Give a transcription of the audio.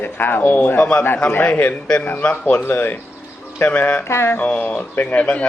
ข้าว โอ้ก็มาทำให้เห็นเป็นมรรคผลเลย ใช่ไหมฮะ ค่ะ อ๋อเป็นไงบ้างครับ